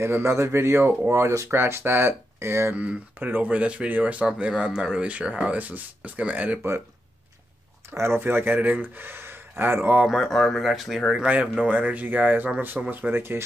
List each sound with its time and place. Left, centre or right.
0.0 s speech: right
2.8 s speech: right
7.9 s speech: right
10.0 s speech: centre
11.5 s speech: centre